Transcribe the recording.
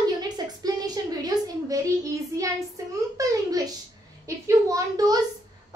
Units explanation videos in very easy and simple English. If you want those,